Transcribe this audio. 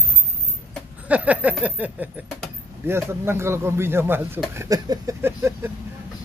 Dia senang kalau kombinya masuk.